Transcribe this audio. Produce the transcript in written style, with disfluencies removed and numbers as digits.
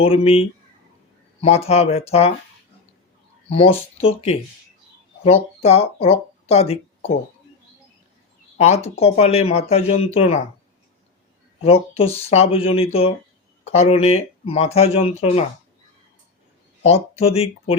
বর্মি, মাথা ব্যথা, মস্তকে রক্তাধিক্য, আধ কপালে মাথা যন্ত্রণা, রক্তস্রাবজনিত কারণে মাথা যন্ত্রণা, অত্যধিক।